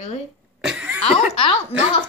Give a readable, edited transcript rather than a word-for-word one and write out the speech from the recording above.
Really? I don't know if